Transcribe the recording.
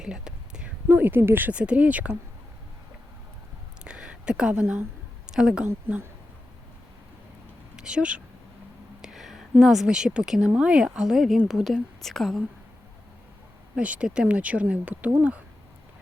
Вигляд. Ну і тим більше це трієчка. Така вона елегантна. Що ж, назви ще поки немає, але він буде цікавим. Бачите, темно-чорний в бутонах.